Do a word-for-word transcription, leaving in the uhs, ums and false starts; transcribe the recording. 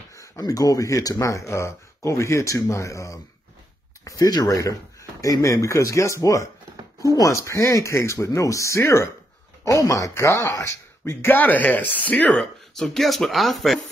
Let me go over here to my, uh, go over here to my, um, refrigerator. Amen. Because guess what? Who wants pancakes with no syrup? Oh my gosh. We gotta have syrup. So guess what I found?